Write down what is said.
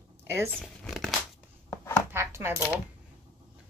Is I packed my bowl.